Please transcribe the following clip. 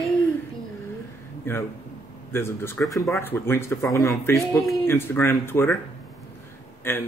You know, there's a description box with links to follow me on Facebook, Instagram, Twitter. And